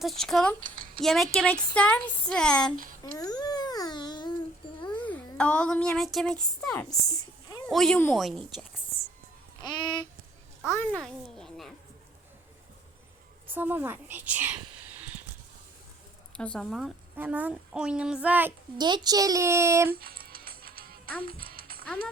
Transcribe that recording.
Çıkalım. Yemek yemek ister misin? Oğlum, yemek yemek ister misin? Oyun mu oynayacaksın? Oyun oynayalım. Tamam anneciğim. O zaman hemen oyunumuza geçelim. Ama.